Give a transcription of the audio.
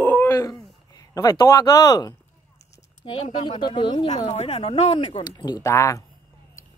Nó phải to cơ. Nhà em cái lựu to tướng nhưng mà nói là nó non này còn. Lựu ta.